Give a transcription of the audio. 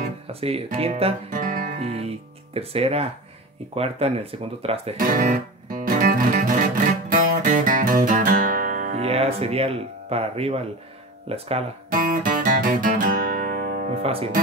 Así, quinta y tercera y cuarta en el segundo traste. Y ya sería para arriba la escala. Muy fácil.